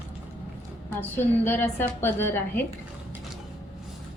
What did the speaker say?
हा सुंदर असा पदर आहे.